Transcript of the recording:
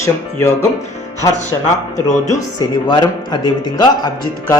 యోగం హర్షణ, రోజు శనివారం. అదేవిధంగా అభిజిత్ కాలం.